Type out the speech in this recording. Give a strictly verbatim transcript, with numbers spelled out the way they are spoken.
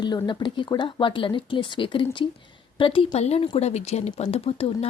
ఉన్నప్పటికీ కూడా వాటిలన్నింటినీ స్వీకరించి ప్రతి పనిలోనూ కూడా విజయాన్ని పొందబోతూ ఉన్నారు.